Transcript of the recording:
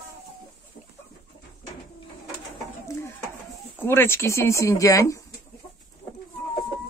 Курочки синь-синьдянь.